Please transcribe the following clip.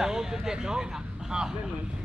17น้อง